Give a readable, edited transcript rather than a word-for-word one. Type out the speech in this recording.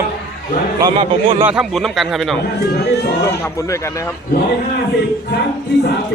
เรามาประมูลรอทำบุญน้ำกันครับพี่น้อง ร่วมทำบุญด้วยกันนะครับ 150ครั้งที่สาม